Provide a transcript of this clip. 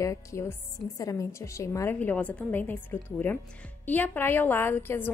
Que eu sinceramente achei maravilhosa também tem estrutura. E a praia ao lado, que as